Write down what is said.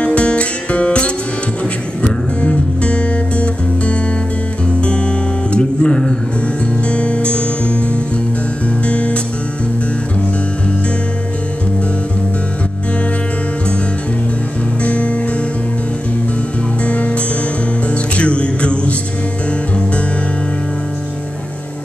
Torch burn, let it burn. To kill your ghost.